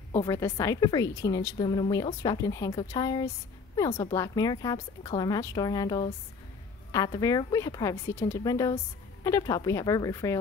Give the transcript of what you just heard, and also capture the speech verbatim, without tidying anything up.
Over at the side, we have our eighteen inch aluminum wheels wrapped in Hankook tires. We also have black mirror caps and color matched door handles. At the rear, we have privacy tinted windows, and up top we have our roof rail.